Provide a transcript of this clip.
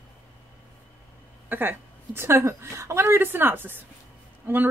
Okay, so I'm going to read a synopsis.